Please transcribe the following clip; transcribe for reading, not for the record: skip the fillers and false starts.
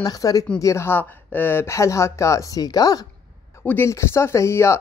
أنا اختاريت نديرها بحال هكا سيجار. وديال الكفتة فهي.